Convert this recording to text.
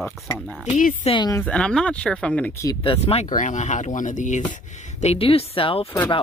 Bucks on that. These things, and I'm not sure if I'm going to keep this. My grandma had one of these. They do sell for about